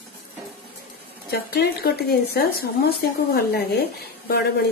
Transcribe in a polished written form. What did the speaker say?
Chocolate ଗୋଟେ ଜିନିଷ ସମସ୍ତଙ୍କୁ ଭଲ ଲାଗେ, ବଡ଼।